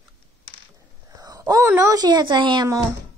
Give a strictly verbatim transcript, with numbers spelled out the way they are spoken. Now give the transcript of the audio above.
Oh no, she has a hammer.